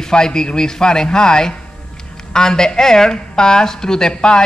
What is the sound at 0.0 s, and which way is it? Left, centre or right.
Speech, centre.